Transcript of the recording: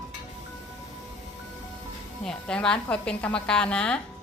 เนี่ยแตงร้านคอยเป็นกรรมการนะ